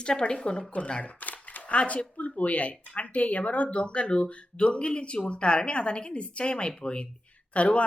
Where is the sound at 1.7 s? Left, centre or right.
Left.